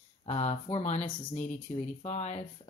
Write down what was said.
4 minus is an 82, 85.